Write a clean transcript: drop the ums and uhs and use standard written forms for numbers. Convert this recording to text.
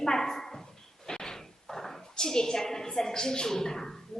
Mati. Czy wiecie, jak napisać grzegżółka?